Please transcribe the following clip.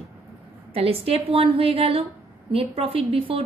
তাহলে step one হয়ে গেল net profit before.